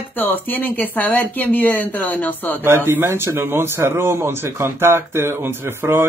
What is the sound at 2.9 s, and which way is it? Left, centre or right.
Speech, right.